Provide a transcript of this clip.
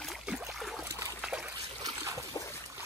(no speech)